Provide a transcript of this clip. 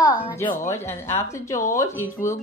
George, and after George, it will